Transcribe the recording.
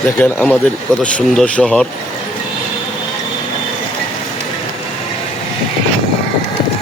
দেখেন আমাদের কত সুন্দর শহর।